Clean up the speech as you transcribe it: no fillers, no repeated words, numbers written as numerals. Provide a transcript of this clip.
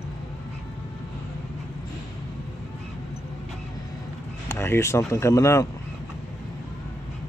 I hear something coming out.